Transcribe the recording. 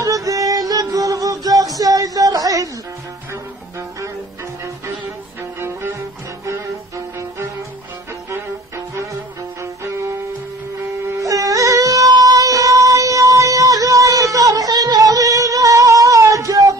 لك والفقاق زايد الرحيل.